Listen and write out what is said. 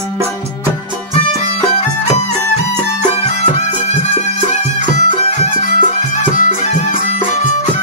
(no speech)